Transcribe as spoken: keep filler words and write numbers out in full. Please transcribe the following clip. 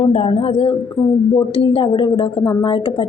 കൊണ്ടാണ് അത് ബോട്ടിലിന്റെ അവിടെ ഇവിടെയൊക്കെ നന്നായിട്ട്.